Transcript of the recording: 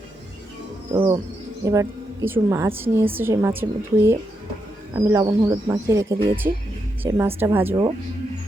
তো এবার কিছু মাছ নিয়ে এসছে, সেই মাছ ধুয়ে আমি লবণ হলুদ মাখিয়ে রেখে দিয়েছি, সেই মাছটা ভাজবো।